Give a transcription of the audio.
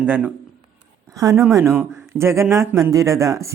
ಬಂದನು. ಹನುಮನು ಜಗನ್ನಾಥ ಮಂದಿರದ.